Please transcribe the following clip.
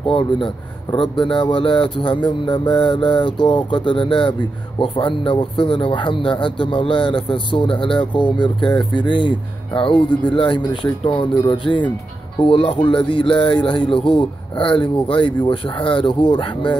قلبنا. ربنا ولا تحملنا ما لا طاقة لنا به، واعف عنا واغفر لنا وارحمنا، أنت مولانا فانصرنا على قوم الكافرين. أعوذ بالله من الشيطان الرجيم. هو الله الذي لا إله إلا هو، عالم الغيب والشهادة، هو الرحمن.